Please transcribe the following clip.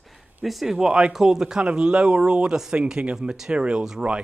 This is what I call the kind of lower order thinking of materials writing.